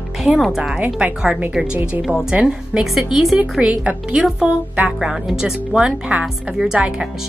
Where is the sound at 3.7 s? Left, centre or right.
Right.